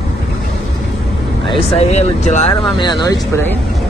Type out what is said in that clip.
Aí saí de lá, era uma meia-noite por aí.